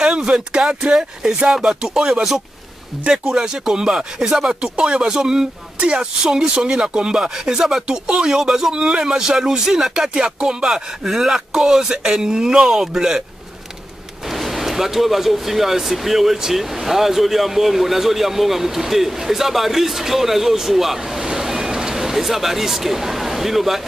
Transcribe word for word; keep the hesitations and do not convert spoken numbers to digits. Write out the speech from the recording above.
M vingt-quatre eza bato oyo bazo décourager combat, eza bato oyo bazotia songisongi na combat, eza bato oyo bazomema jalousie na kati ya combat. La cause est noble. Bato oyo bazofinga Cyprien Wetchi azolia mbongo, nazolia mbongo ya mutu te. Eza barisque oyo nazozwa, eza barisque. Bino ba.